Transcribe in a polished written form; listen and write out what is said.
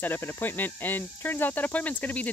Set up an appointment, and turns out that appointment's going to be